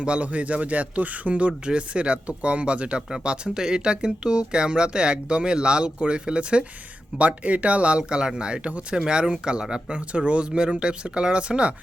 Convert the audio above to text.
ভালো হয়ে যাবে যে এত সুন্দর ড্রেসের এত কম বাজেট আপনারা পাচ্ছেন। তো এটা কিন্তু ক্যামেরাতে একদমই লাল করে ফেলেছে, বাট এটা লাল কালার না, এটা হচ্ছে ম্যারুন কালার। আপনার হচ্ছে রোজ মেরুন টাইপসের কালার আছে না,